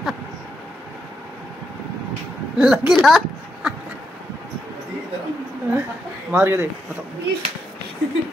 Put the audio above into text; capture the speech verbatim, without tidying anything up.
लगी लात। मार के देख।